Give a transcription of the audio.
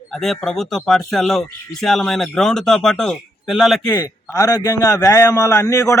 అదే ప్రభుత్వ పాఠశాలలో విశాలమైన గ్రౌండ్తో పాటు పిల్లలకి ఆరోగ్యంగా వ్యాయామాలు అన్నీ కూడా.